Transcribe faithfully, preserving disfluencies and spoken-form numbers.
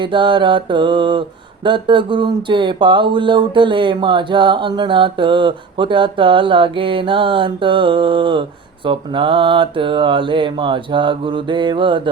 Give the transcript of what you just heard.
दारात. दत्तगुरूंचे पाऊल उठले माझ्या अंगणात, होत्याचा लागेना अंत. स्वप्नात आले माझ्या गुरुदेव.